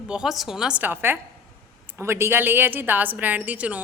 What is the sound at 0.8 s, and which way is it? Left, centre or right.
A woman's voice, right.